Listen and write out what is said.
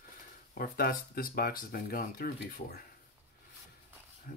Or if this box has been gone through before.